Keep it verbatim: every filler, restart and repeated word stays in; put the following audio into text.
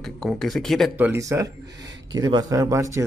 Que como que se quiere actualizar, quiere bajar parches.